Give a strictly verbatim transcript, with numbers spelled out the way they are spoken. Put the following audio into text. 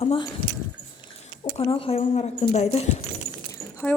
Ama o kanal hayvanlar hakkındaydı. Hayvan.